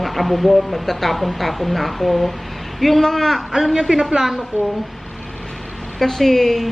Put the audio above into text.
Abubot, magtatapon-tapon na ako. Yung mga, alam niyo, pinaplano ko. Kasi,